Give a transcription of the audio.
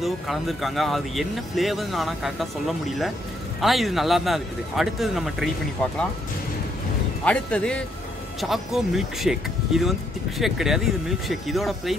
ஏதோ கலந்துருக்காங்க. அது என்ன ஃப்ளேவர்னு ஆனால் கரெக்டாக சொல்ல முடியல. ஆனால் இது நல்லா தான் இருக்குது. அடுத்தது நம்ம ட்ரை பண்ணி பார்க்கலாம். அடுத்தது choco milk shake. இது வந்து திக் ஷேக் கிடையாது, இது மில்க் ஷேக். இதோட ப்ரைஸ்